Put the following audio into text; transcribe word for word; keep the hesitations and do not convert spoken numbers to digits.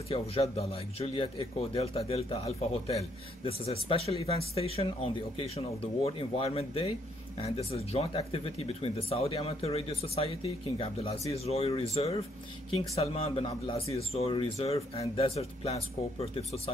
Of Jeddah, like Juliet Echo Delta Delta Alpha Hotel. This is a special event station on the occasion of the World Environment Day, and this is joint activity between the Saudi Amateur Radio Society, King Abdulaziz Royal Reserve, King Salman bin Abdulaziz Royal Reserve, and Desert Plants Cooperative Society.